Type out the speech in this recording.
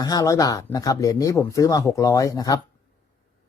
500 บาทนะครับเหรียญนี้ผมซื้อมา 600นะครับ